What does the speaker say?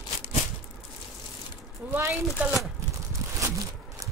Wine colour.